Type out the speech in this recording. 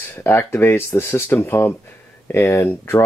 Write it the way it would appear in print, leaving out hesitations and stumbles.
Activates the system pump and draws.